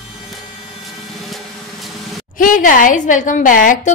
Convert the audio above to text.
Hey guys, welcome back. तो